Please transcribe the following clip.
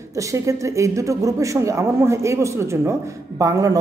তো সেক্ষেত্রে এই দুটো গ্রুপের সঙ্গে আমার মনে হয় এই বছরের জন্য বাংলা।